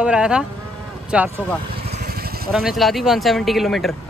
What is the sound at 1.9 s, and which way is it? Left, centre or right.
Vehicle, right.